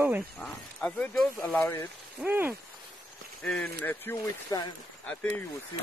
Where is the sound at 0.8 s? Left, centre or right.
Left.